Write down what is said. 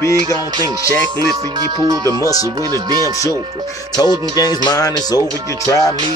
Big, I don't think Shaq Lifford, you pulled the muscle with his damn shoulder. Told him James mine is over, you try me.